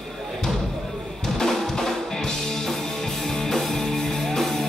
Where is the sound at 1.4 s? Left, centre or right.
Centre.